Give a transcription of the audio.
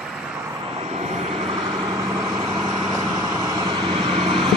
(no speech)